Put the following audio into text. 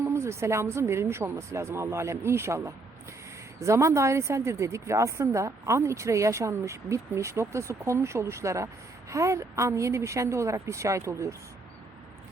Ve selamımızın verilmiş olması lazım Allah alem inşallah. Zaman daireseldir dedik ve aslında an içre yaşanmış, bitmiş, noktası konmuş oluşlara her an yeni bir şende olarak biz şahit oluyoruz.